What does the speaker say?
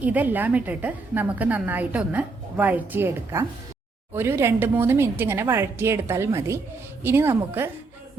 ഇതെല്ലാം ഇട്ടിട്ട് നമുക്ക് നന്നായിട്ടൊന്ന് വഴറ്റിയെടുക്കാം. ഒരു 2-3 മിനിറ്റ് ഇങ്ങനെ വഴറ്റിയെടുത്താൽ മതി. ഇനി നമുക്ക്